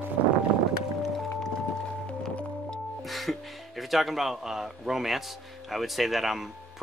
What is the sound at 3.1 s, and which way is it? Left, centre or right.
Music, centre.